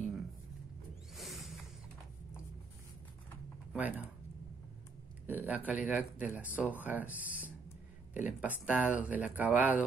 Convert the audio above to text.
Bueno, la calidad de las hojas, del empastado, del acabado.